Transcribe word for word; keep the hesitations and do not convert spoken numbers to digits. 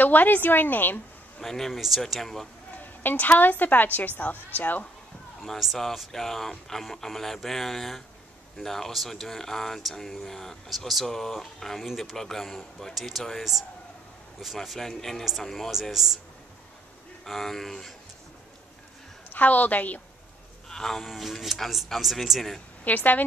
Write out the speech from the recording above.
So what is your name? My name is Joe Tembo. And tell us about yourself, Joe. Myself, uh, I'm, I'm a librarian and uh, also doing art, and uh, also I'm in the program Botitoys with my friend Ernest and Moses. Um, How old are you? I'm, I'm, I'm seventeen. You're seventeen.